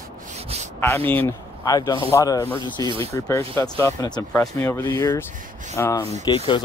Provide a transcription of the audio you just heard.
I mean, I've done a lot of emergency leak repairs with that stuff, and it's impressed me over the years. Gaco's